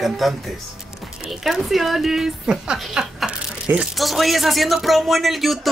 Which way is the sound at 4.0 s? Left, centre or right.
Centre.